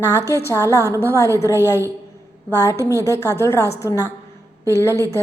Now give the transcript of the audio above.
నాకే చాలా అనుభవాలు ఎదురయ్యాయి. వాటి మీదే కథలు రాస్తున్నా. పిల్లలిద్దరు.